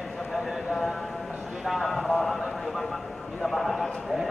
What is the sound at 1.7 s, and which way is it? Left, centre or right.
Clip-clop, centre.